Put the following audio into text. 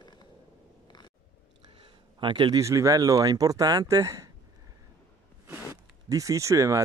Anche il dislivello è importante, difficile ma